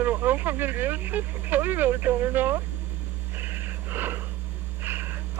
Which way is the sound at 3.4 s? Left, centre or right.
Right.